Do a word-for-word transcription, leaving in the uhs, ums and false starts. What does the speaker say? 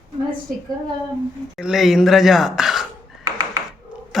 మరి స్టిక్కర్ కదా. చెల్లె ఇంద్రజ.